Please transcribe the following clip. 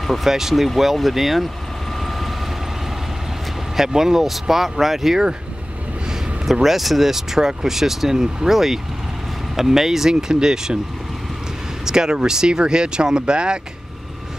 Professionally welded in. Had one little spot right here. The rest of this truck was just in really amazing condition. It's got a receiver hitch on the back.